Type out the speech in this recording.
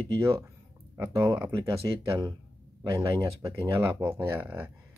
Video atau aplikasi dan lain-lainnya sebagainya lah pokoknya.